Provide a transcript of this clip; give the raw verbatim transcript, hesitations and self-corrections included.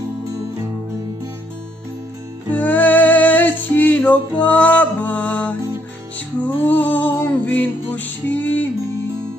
Pe cino babai, shkumbin pushimi.